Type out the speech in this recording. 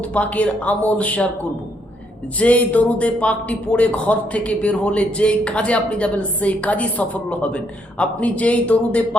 পাকের আমল শেয়ার করব। যেই দরুদে পাকটি পড়ে ঘর থেকে বের হলে যেই কাজে আপনি যাবেন সেই কাজই সফল হবেন। আপনি যেই দরুদে